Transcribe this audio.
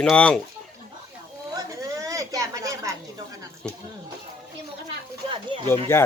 น้อง เออจ้ามาได้บัตร รวมญาติ